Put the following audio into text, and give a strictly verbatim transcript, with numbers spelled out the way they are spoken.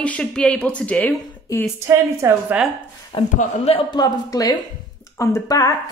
You should be able to do is turn it over and put a little blob of glue on the back.